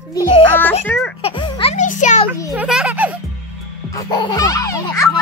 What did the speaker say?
The author. Let me show you.